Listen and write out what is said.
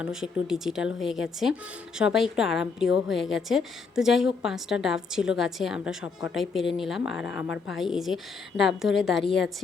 মানুষ একটু ডিজিটাল হয়ে গেছে, সবাই একটু আরামপ্রিয় হয়ে গেছে। তো যাই হোক, 5টা ডাব ছিল গাছে, আমরা সবকটাই পেরে নিলাম। আর আমার ভাই এই যে ডাব ধরে দাঁড়িয়ে আছে।